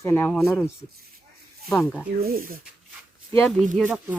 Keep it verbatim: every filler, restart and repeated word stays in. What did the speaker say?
না হন রইছে বাঙ্গা। Ya video.